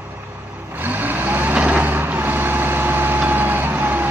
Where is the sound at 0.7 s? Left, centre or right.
Right.